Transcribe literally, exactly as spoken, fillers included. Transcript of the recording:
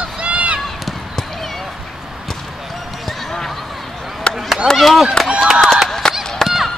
Brawo!